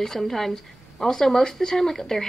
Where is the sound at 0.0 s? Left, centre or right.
Centre.